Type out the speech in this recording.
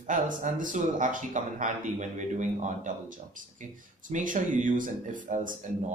Else, and this will actually come in handy when we're doing our double jumps. Okay, so make sure you use an if else and not.